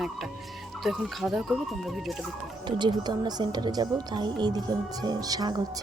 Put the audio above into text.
একটা। তো এখন খাওয়া দাওয়া করবো, তোমরা ভিডিওটা দেখতে থাকো। তো যেহেতু আমরা সেন্টারে যাব, তাই এইদিকে হচ্ছে শাক হচ্ছে।